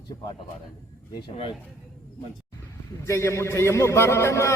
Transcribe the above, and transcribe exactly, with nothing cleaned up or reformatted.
మంచి పాట పాడండి దేశం. మంచి. జయము జయము భరత.